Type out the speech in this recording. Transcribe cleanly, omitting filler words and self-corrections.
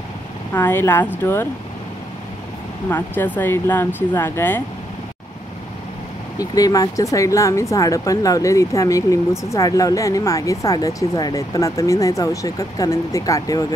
हा आहे last door. मागच्या साईडला आमची जागा आहे. इकडे मागच्या साईडला आम्ही झाडं पण लावले. इथे आम्ही एक लिंबूचं झाड लावले आणि मागे सागाची झाड आहेत, पण आता मी नाही जाऊ शकत कारण तिथे काटे वगैरे.